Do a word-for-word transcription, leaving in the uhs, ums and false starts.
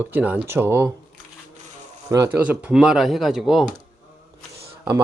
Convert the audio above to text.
먹진 않죠. 그러나 저것을 분말화 해가지고 아마.